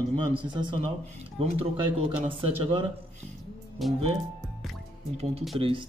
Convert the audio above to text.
Mano, sensacional. Vamos trocar e colocar na 7 agora. Vamos ver. 1.3.